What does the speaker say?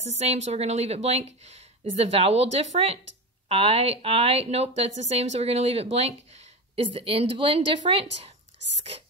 The same, so we're going to leave it blank. Is the vowel different? I, nope, that's the same, so we're going to leave it blank. Is the end blend different? Sk.